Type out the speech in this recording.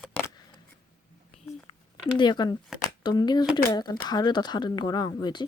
근데 약간 넘기는 소리가 약간 다르다, 다른 거랑. 왜지?